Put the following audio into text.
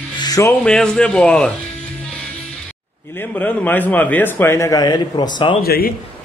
Show mesmo de bola. E lembrando mais uma vez com a NHL Pro Sound aí,